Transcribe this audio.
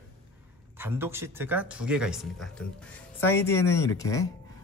단독 시트가 두 개가 있습니다. 사이드에는 이렇게